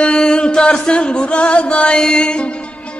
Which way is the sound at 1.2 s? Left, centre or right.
Left.